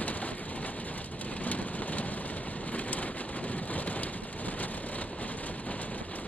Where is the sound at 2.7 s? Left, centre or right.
Left.